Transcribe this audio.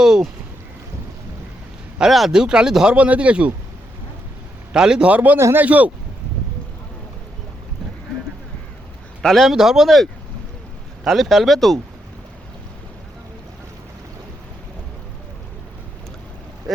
আরে দিউ টালি ধরবো না, এদিকে এসো। টালি ধরবো না, এখানে এসো। টালি আমি ধরবো না, টালি ফেলবে তো।